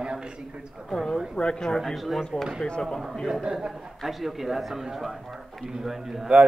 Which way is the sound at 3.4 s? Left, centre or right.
Right.